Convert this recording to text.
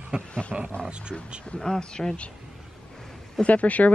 Ostrich. An ostrich. Is that for sure?